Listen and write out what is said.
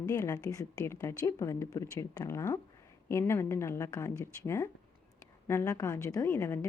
வந்து எல்லாத்தையும் சுற்றி எடுத்தாச்சு. இப்போ வந்து பொரிச்சு எடுத்துடலாம். எண்ணெய் வந்து நல்லா காஞ்சிருச்சுங்க. நல்லா காஞ்சதும் இதை வந்து